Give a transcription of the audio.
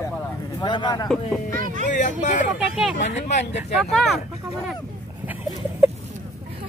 Di mana-mana. Wih, Akbar. Oke. Manjat-manjat. Kakak, kakak mana?